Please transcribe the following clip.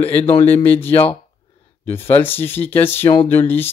Et dans les médias de falsification de listes.